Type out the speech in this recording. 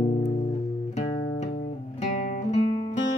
(no speech)